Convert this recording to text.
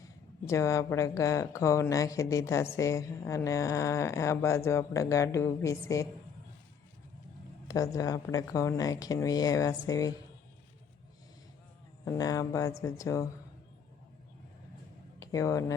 જો આપણે ઘઉં નાખી દીધા છે અને આ બાજુ આપણે ગાડી ઊભી છે. તો જો આપણે ઘઉં નાખીને વી આવ્યા છે. અને આ બાજુ જો કેવો.